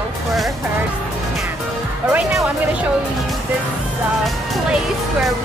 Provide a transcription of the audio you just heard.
For her scan. But right now I'm gonna show you this place where